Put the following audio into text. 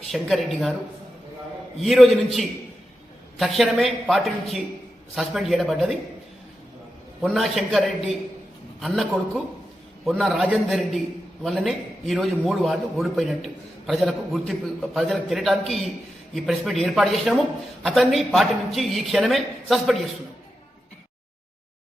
శంకర్రెడ్డి గారు ఈ రోజు నుంచి తక్షణమే పార్టీ నుంచి సస్పెండ్ చేయబడ్డది. పొన్నా శంకర్రెడ్డి అన్న కొడుకు పొన్నా రాజేందర్ రెడ్డి వల్లనే ఈరోజు 3 వార్డులు ఓడిపోయినట్టు ప్రజలకు గుర్తింపు, ప్రజలకు తెలియటానికి ఈ ప్రెస్ మీట్ ఏర్పాటు చేసినాము. అతన్ని పార్టీ నుంచి ఈ క్షణమే సస్పెండ్ చేస్తున్నాం.